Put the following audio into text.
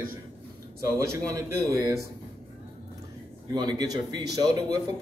So what you want to do is you want to get your feet shoulder width apart.